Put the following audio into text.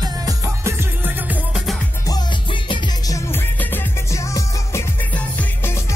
Pop the string like a. We connection, raise the temperature. So give me that sweetness.